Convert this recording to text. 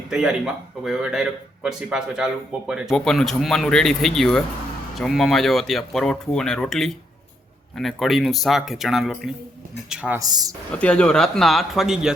તૈયારીમાં. તો ભાઈ, હવે ડાયરેક્ટ કરશી પાછો ચાલુ બપોરે. બપોરનું જમવાનું રેડી થઈ ગયું હવે. જમવામાં જો અત્યારે પરોઠું અને રોટલી અને કઢીનું શાક છે, ચણા લોટની, અને છાશ. અત્યારે જો રાતના 8 વાગી ગયા.